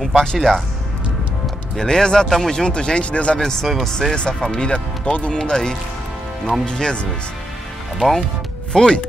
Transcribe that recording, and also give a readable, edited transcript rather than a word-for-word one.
Compartilhar. Beleza? Tamo junto, gente. Deus abençoe você, sua família, todo mundo aí. Em nome de Jesus. Tá bom? Fui!